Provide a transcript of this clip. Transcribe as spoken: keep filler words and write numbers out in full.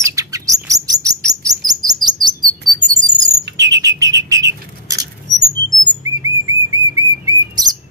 (no speech)